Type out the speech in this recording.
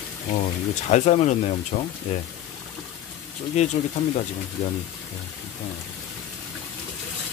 이거 잘 삶아졌네요, 엄청. 예. 쫄깃쫄깃합니다, 지금 면이. 예, 일단.